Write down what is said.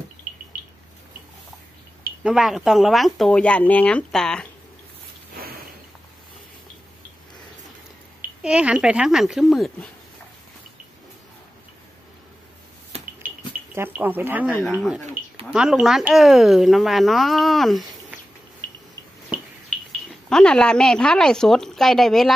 น้ำว้าก็ต้องระวังโต ย่านแม่งามตา เอ๊ะ หันไปทางนั้นคือมืด จับกล้องไปทางนั้นมันมืด นอนลูกนอน เออ น้ำว้านอน นอนนั่นล่ะ แม่พาไลฟ์สด ใกล้ได้เวลา